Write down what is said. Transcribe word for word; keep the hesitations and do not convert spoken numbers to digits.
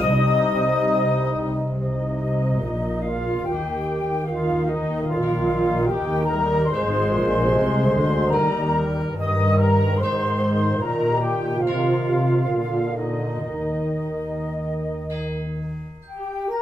(no speech)